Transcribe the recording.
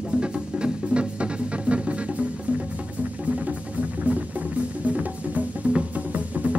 (no speech)